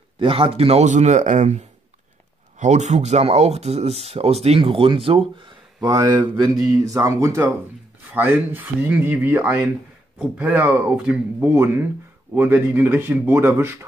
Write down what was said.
Der hat genauso eine Hautflugsamen auch. Das ist aus dem Grund so, weil wenn die Samen runterfallen, fliegen die wie ein Propeller auf dem Boden. Und wenn die den richtigen Boden erwischt